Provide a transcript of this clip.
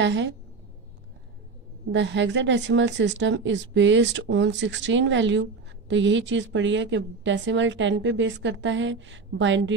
है? The hexadecimal system is based on 16 value. तो यही चीज़ पढ़ी है कि डेसिमल 10 पे बेस करता है, बाइनरी।